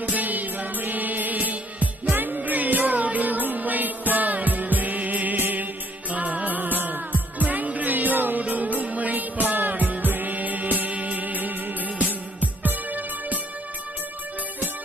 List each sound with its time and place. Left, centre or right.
0.0 s music: right